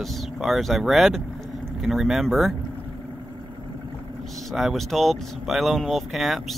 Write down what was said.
As far as I've read, I can remember. I was told by Lonewolf Camps